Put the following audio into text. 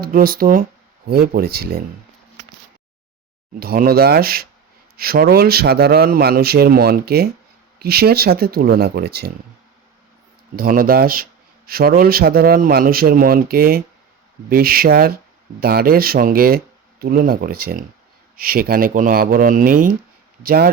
গ্রস্ত হয়ে পড়েছিলেন। ধনদাস সরল সাধারণ মানুষের মনকে কিসের সাথে তুলনা করেছেন? ধনদাস সরল সাধারণ মানুষের মনকে বেশ্যার দ্বারের সঙ্গে তুলনা করেছেন। সেখানে কোনো আবরণ নেই, যার।